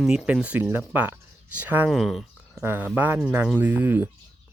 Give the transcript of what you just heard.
นี้เป็นศิลปะช่าง บ้านนางลือ